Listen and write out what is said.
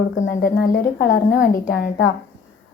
കൊടുക്കുന്നുണ്ട്. നല്ലൊരു കളറിന് വേണ്ടിയിട്ടാണ് കേട്ടോ.